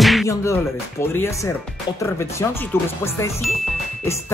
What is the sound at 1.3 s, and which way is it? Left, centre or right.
Speech, left.